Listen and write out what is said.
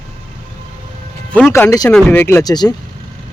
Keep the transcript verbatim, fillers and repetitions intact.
Full condition అండి vehicle వచ్చేసి.